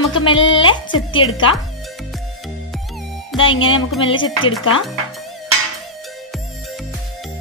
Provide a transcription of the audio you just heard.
നമുക്ക് മെല്ലെ ചെത്തിയെടുക്കാം. ഇതാ ഇങ്ങനെ നമുക്ക് മെല്ലെ ചെത്തിയെടുക്കാം.